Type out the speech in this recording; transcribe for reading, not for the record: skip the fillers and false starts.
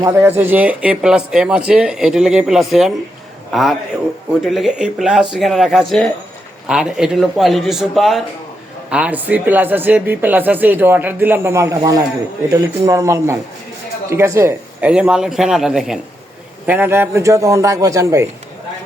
আমাদের কাছে যে A+M আছে, এটা লেগে A+M, আর ওইটা লেগে A+ এখানে রাখা আছে। আর এটা হলো কোয়ালিটি সুপার, আর C+ আছে, B+ আছে। এটা অর্ডার দিলে আমরা মালটা বানাবো। এটা হলো একটু নর্মাল মাল, ঠিক আছে। এই যে মালের ফেনাটা দেখেন, ফেনাটা আপনি যতক্ষণ রাখবা চান ভাই।